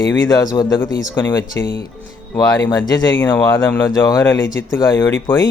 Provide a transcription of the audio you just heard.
దేవీదాసు వద్దకు తీసుకొని వచ్చిరి. వారి మధ్య జరిగిన వాదంలో జౌహర్ అలీ చిత్తుగా ఓడిపోయి.